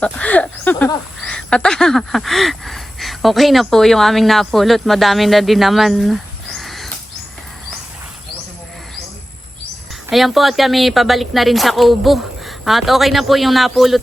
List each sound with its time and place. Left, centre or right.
0.0 s speech: centre
10.1 s a woman's voice: centre